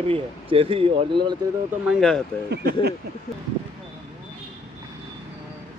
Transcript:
है। Cherry original वाला cherry तो महंगा होता है।